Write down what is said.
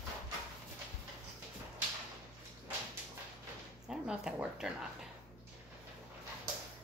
I don't know if that worked or not.